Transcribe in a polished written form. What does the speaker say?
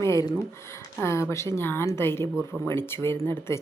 ആയിരുന്നു. പക്ഷെ ഞാൻ ധൈര്യപൂർവ്വം എണിച്ചു വരുന്നിടത്ത്.